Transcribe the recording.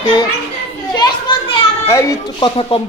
এই একটু কথা কম।